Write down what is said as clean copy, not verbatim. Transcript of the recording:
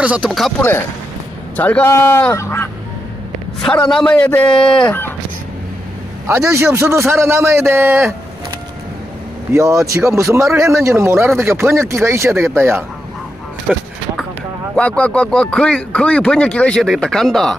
샀더니 가쁘네. 잘 가. 살아남아야 돼. 아저씨 없어도 살아남아야 돼. 야, 지가 무슨 말을 했는지는 못 알아듣게 번역기가 있어야 되겠다, 야. 꽉꽉꽉꽉 거의 번역기가 있어야 되겠다. 간다.